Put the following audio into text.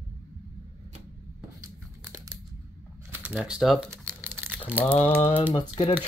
Next up, come on, let's get a